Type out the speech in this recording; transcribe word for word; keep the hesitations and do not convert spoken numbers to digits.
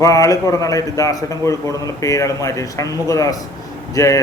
അപ്പോൾ ആള് കുറേ നാളായിട്ട് ദാസേട്ടൻ കോഴിക്കോട് എന്നുള്ള പേരാൾ മാറ്റി ഷൺമുഖദാസ് ജയ.